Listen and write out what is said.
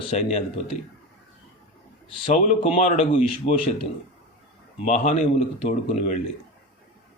సైన్యాధిపతి సౌలు కుమారుడగు ఇష్బోషెతును మహనయీమునకు తోడుకుని వెళ్ళి.